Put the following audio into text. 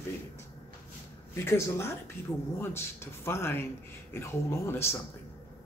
Because a lot of people want to find and hold on to something.